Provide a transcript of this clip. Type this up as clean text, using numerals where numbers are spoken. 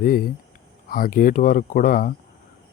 ఆ గేట్ వరకు కూడా.